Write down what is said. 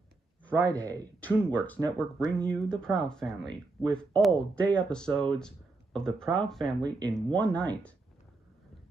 Friday, Toonworks Network bring you The Proud Family with all day episodes of The Proud Family in one night.